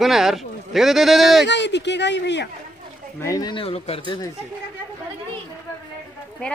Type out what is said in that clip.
ना यार, देखो देखो देखो। ये दिखेगा ही भैया। नहीं नहीं नहीं, वो लोग करते थे इसे।